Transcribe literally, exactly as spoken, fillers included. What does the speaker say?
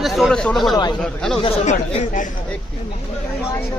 Solo solo photo. Hello.